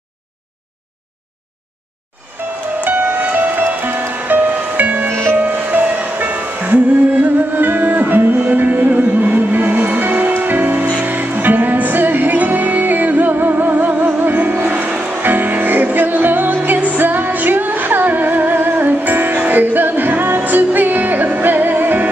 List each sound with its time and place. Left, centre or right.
2.4 s music: right
2.8 s music: right
5.9 s music: right
15.2 s music: right